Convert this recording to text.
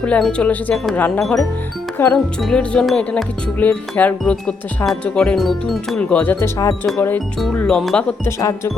খুলে আমি চলে এসেছি এখন রান্নাঘরে, কারণ চুলের জন্য এটা নাকি চুলের হেয়ার গ্রোথ করতে সাহায্য করে, নতুন চুল গজাতে সাহায্য করে, চুল লম্বা করতে সাহায্য করে।